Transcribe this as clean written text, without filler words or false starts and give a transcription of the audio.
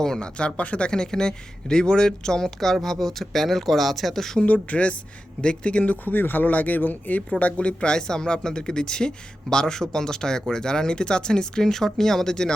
ওড়না। চারপাশে দেখেন এখানে রিবরের চমৎকারভাবে হচ্ছে প্যানেল করা আছে। এত সুন্দর ড্রেস দেখতে কিন্তু খুবই ভালো লাগে এবং এই প্রোডাক্টগুলির প্রাইস আমরা আপনাদেরকে দিচ্ছি 1250 টাকা করে। যারা নিতে চাচ্ছেন স্ক্রিনশট নিয়ে আমাদের যে